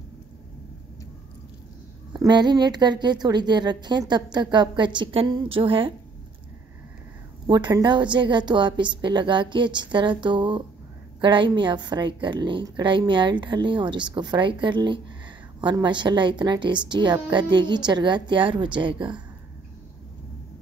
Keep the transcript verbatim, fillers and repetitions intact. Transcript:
Marinate करके थोड़ी देर रखें, तब तक आपका चिकन जो है वो ठंडा हो जाएगा। तो आप इस पे लगा के अच्छी तरह तो कढ़ाई में आप फ्राई कर लें। कढ़ाई में ऑयल डालें और इसको फ्राई कर लें और माशाल्लाह इतना टेस्टी आपका देगी चरगा तैयार हो जाएगा।